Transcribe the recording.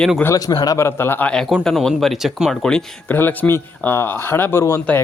ಏನು ಗೃಹಲಕ್ಷ್ಮಿ ಹಣ ಬರುತ್ತಲ್ಲ, ಆ ಅಕೌಂಟನ್ನು ಒಂದು ಬಾರಿ ಚೆಕ್ ಮಾಡ್ಕೊಳ್ಳಿ. ಗೃಹಲಕ್ಷ್ಮಿ ಹಣ ಬರುವಂಥ.